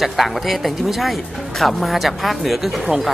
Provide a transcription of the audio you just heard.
จากต่างประเทศแต่จริงๆไม่ใช่ ครับ มาจากภาคเหนือก็คือโครงการ